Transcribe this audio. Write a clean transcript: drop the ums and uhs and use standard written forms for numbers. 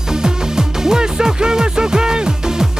Whistle crew, whistle crew.